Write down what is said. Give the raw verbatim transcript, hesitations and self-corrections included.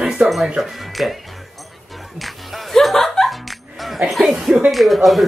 I start my intro. Okay. I hate doing it with other